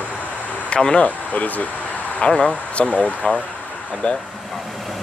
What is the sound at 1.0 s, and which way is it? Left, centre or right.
Speech, left.